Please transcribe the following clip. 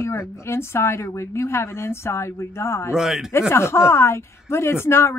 You're an insider with, you have an inside with God. Right. It's a high, but it's not.